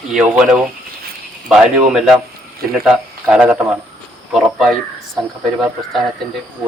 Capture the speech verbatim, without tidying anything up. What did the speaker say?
യൗവനവും ബാല്യവുമെല്ലാം പിന്നിട്ട കാലഘട്ടമാണ്. ഉറപ്പായും സംഘപരിവാർ പ്രസ്ഥാനത്തിന്റെ.